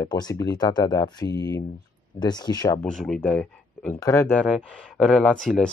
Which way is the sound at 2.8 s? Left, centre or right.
Centre.